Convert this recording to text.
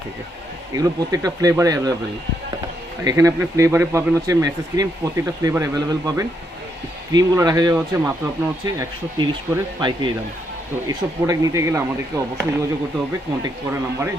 থেকে। এগুলো প্রত্যেকটা ফ্লেভারে অ্যাভেলেবেল। আর এখানে আপনি ফ্লেভারে পাবেন হচ্ছে ম্যাসেজ ক্রিম, প্রত্যেকটা ফ্লেভার অ্যাভেলেবেল পাবেন। ক্রিমগুলো রাখা যাবে হচ্ছে মাত্র আপনার হচ্ছে 130 করে পাইকারি দাম। তো এসব প্রোডাক্ট নিতে গেলে আমাদেরকে অবশ্যই যোগাযোগ করতে হবে কন্ট্যাক্ট করা নাম্বারে।